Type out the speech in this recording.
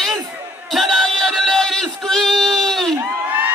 Can I hear the ladies scream?